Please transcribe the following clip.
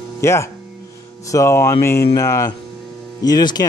Yeah. So, I mean, you just can't